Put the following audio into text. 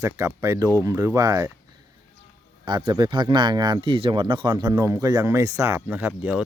จะกลับไปโดมหรือว่า อาจจะไปพักหน้างานที่จังหวัดนครพนมก็ยังไม่ทราบนะครับ เดี๋ยว